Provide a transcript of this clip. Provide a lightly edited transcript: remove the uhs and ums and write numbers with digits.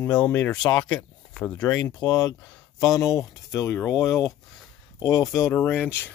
Millimeter socket for the drain plug, funnel to fill your oil, oil filter wrench.